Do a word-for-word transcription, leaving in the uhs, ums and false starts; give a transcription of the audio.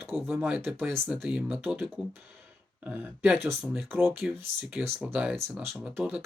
Ви маєте пояснити їм методику, п'ять основних кроків, з яких складається наша методика.